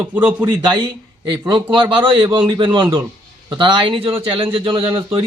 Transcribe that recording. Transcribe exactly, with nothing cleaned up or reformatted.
পুরোপুরি দায়ী এই প্রণব কুমার বারৈ এবং নৃপেন মণ্ডল। তো তারা আইনি জন্য চ্যালেঞ্জের জন্য যেন তৈরি।